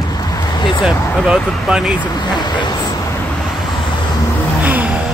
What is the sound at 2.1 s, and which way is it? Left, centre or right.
Speech, left.